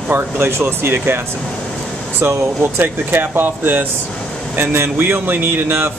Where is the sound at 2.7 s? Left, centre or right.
Right.